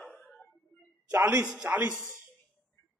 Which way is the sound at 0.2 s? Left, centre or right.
Centre.